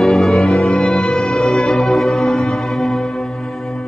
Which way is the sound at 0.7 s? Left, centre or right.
Centre.